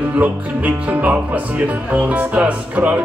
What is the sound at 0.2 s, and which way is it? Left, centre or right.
Music, right.